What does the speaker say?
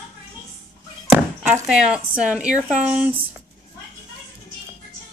I found some earphones.